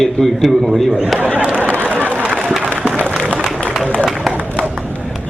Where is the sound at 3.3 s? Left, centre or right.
Left.